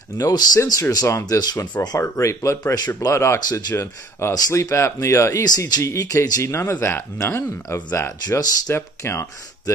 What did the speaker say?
No sensors on this one for heart rate, blood pressure, blood oxygen, sleep apnea, ECG, EKG, none of that. None of that. Just step count.